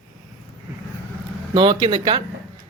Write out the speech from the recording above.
നോക്കി നിൽക്കാൻ.